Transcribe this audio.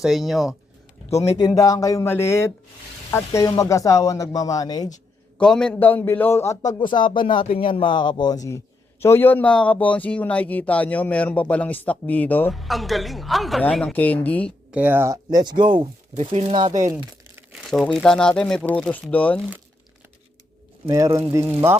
Sa inyo. Kung may tindahan kayo maliit at kayo mag-asawa nagmamanage, comment down below at pag-usapan natin yan, mga kaponsi. So yun, mga kaponsi, kung nakikita nyo, meron pa palang stock dito. Ang galing! Ang galing! Ayan, ang candy. Kaya let's go. Refill natin. So kita natin may prutos doon. Meron din Mac.